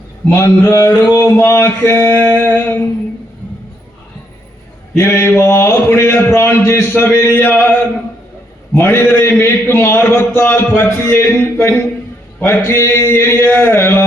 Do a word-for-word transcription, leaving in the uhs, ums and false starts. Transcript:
மன்றாடுவோமாக. இறைவா, புனித பிரான்சிஸ் சவேரியார் மனிதரை மீட்கும் ஆர்வத்தால் பற்றி எரி- பற்றி எரிய.